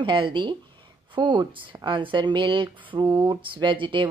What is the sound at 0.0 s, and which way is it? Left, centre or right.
Speech, right.